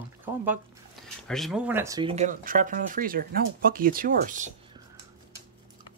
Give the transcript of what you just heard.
Come on, Bug. I was just moving it so you didn't get trapped under the freezer. No, Bucky, it's yours.